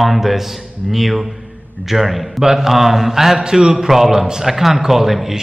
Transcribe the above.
On this new journey. But I have two problems. I can't call them issues.